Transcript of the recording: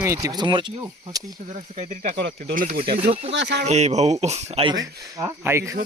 मी ती समोर. फक्त इथं जरा काहीतरी टाकावं लागते, दोनच गोट्या. ए भाऊ, ऐक ऐक.